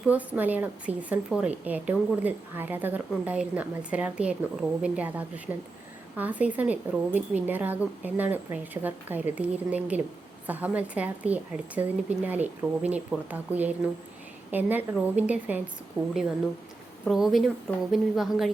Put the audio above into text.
Boss Malayalam season 4-ൽ ഏറ്റവും കൂടുതൽ ആരാധകർ ഉണ്ടായിരുന്ന മത്സരാർത്ഥിയായിരുന്നു റോബിൻ രാധാകൃഷ്ണൻ. ആ സീസണിൽ റോബിൻ വിന്നറാകും എന്നാണ് പ്രേക്ഷകർ കരുതിയിരുന്നെങ്കിലും സഹമത്സരാർത്ഥിയെ അടിച്ചതിന് പിന്നാലെ റോബിനെ പുറത്താക്കുകയായിരുന്നു. എന്നാൽ റോബിന്റെ ഫാൻസ് കൂടി വന്നു. റോബിനും റോബിൻ വിവാഹം.